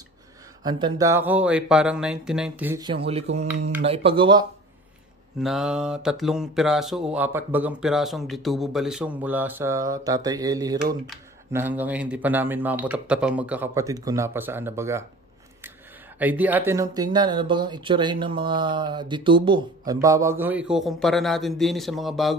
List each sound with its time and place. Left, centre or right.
0.7 s speech: centre
5.4 s speech: centre
16.2 s speech: centre